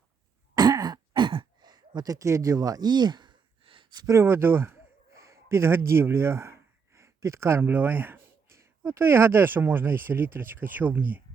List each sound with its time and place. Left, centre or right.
0.5 s throat clearing: right
2.1 s speech: right
4.0 s speech: right